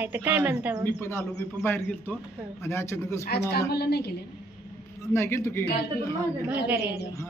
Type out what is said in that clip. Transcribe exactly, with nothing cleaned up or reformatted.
तर काय म्हणता मग? मी पण आलो, मी पण बाहेर गेलतो आणि अचानकच फोन आला. आज कामाला नाही गेले? नाही गेलतो की. माघारी आले. हा.